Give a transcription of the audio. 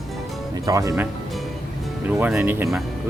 ในจอเห็นไหม ไม่รู้ว่าในนี้เห็นไหม